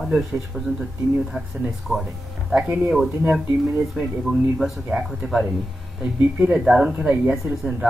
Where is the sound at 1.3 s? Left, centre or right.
Centre.